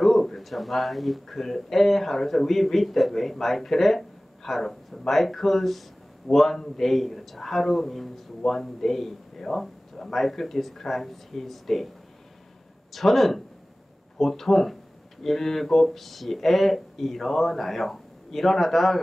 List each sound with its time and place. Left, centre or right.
0.0 s speech: centre
12.9 s speech: centre